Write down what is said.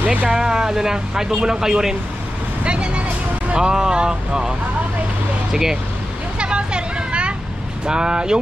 Leka, ano na, kahit huwag mo nang kayo rin. Ganyan na lang yung... Oo. Ah, okay, sige. Sige. Yung sabaw, sir, inom ka? Yung